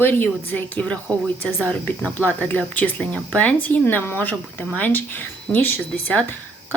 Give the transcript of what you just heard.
Період, за який враховується заробітна плата для обчислення пенсії, не може бути менший, ніж 60.